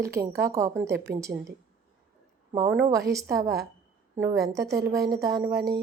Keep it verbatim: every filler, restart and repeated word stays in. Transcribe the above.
ఇంకా కోపం తెప్పించింది. మౌనం వహిస్తావా? నువ్వెంత తెలివైన దానివని?